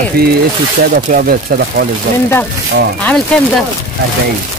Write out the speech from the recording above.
في أسود ساده وفي أبيض ساده خالص من ده. عامل كام ده؟ 40.